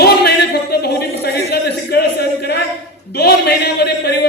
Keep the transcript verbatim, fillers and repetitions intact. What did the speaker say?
दोन महिने फक्त भाऊनी सांगितलं तशी कळ सहन करा. दोन महिन्यामध्ये परिवर्तन.